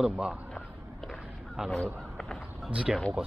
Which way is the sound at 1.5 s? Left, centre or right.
Centre.